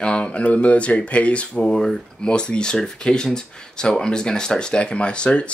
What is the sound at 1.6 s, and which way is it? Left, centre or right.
Speech, centre.